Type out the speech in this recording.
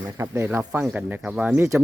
นะครับ ได้รับฟังกันนะครับ ว่ามีจำ